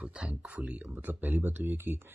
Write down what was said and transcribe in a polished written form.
Thankfully, मतलब पहली बात तो ये कि।